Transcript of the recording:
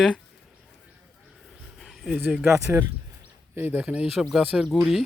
এই যে গাছের, এই দেখেন এইসব গাছের গুড়ি।